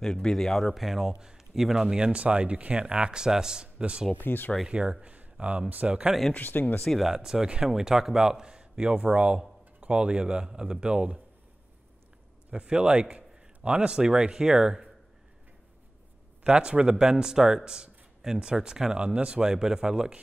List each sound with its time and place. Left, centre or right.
0.0 s speech: centre
4.1 s speech: left
4.6 s speech: centre
6.3 s speech: left
7.2 s speech: centre
12.4 s speech: right
16.4 s speech: right